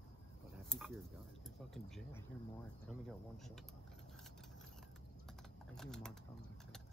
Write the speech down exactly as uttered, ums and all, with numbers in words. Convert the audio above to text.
What happened to your gun? Your fucking jam. I hear more. I only got one shot. I hear more coming.